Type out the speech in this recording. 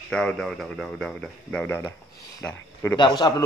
Udah. Duduk. Udah, push up dulu.